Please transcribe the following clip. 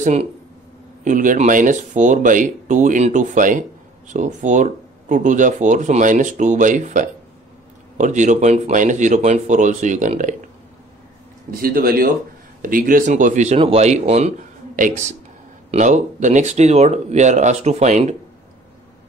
You will get minus 4 by 2 into 5. So 4 2 2 are 4, so minus 2 by 5, or 0 minus 0.4 also you can write. This is the value of regression coefficient y on x. Now the next is what we are asked to find.